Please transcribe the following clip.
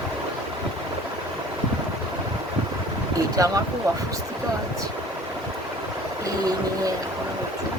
এটা আমার খুব অস্বস্তিকর আছে। এই নিয়ে এখন আমি।